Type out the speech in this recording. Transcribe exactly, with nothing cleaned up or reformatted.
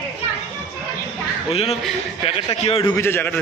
ওই জন্য প্যাকেটটা কীভাবে ঢুকেছে জায়গাটা।